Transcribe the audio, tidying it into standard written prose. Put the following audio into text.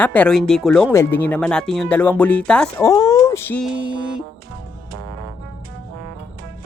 Pero hindi kulong, weldingin naman natin yung dalawang bulitas. Oh, she!